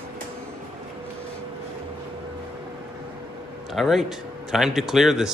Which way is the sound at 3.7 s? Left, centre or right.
Centre.